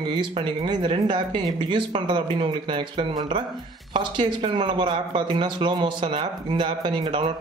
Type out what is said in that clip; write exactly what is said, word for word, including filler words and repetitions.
நீங்கள் யூஸ் பண்ணிக்கோங்க. இந்த ரெண்டு ஆப்பையும் எப்படி யூஸ் பண்ணுறது அப்படின்னு உங்களுக்கு நான் எக்ஸ்பிளைன் பண்ணுறேன். ஃபஸ்ட்டு எக்ஸ்பிளைன் பண்ண போகிற ஆப் பார்த்தீங்கன்னா slow motion app. இந்த ஆப்பை நீங்கள் டவுன்லோட்